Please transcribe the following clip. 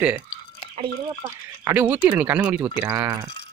அட இருங்கப்பா. அப்படியே ஊத்திடு, நீ கண்ணை மூடிட்டு ஊத்திரா.